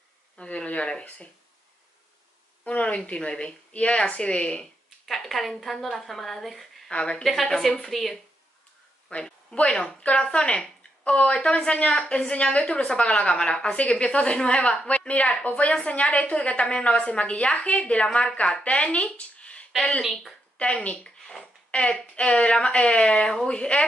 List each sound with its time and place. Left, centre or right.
0.4 s a woman's voice: left
2.6 s a woman's voice: left
5.0 s a sound: centre
5.5 s a woman's voice: centre
6.9 s a woman's voice: left
7.4 s a woman's voice: centre
9.1 s a woman's voice: left
20.0 s a woman's voice: centre
20.5 s a woman's voice: left